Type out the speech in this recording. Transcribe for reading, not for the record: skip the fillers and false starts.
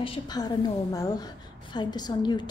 Cheshire Paranormal, find us on YouTube.